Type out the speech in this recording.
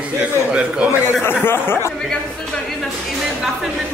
Komplett Oh mein Gott. Können wir ganz kurz darüber reden, dass Emil Waffeln mit